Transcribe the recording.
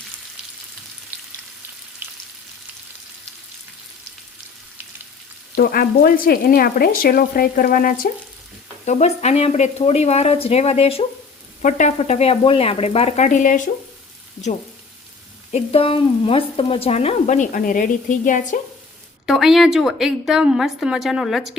તો આ બોલ છે એને આપણે શેલો ફ્રાય કરવાના છે. તો બસ આને આપણે થોડી વાર જ રહેવા દેશું. ફટાફટ હવે આ બોલને આપણે બહાર કાઢી લેશું. જો, એકદમ મસ્ત મજાના બની અને રેડી થઈ ગયા છે. તો અહીંયા જુઓ, એકદમ મસ્ત મજાનો લચકે.